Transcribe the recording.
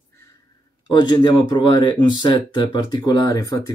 Oggi andiamo a provare un set particolare, infatti.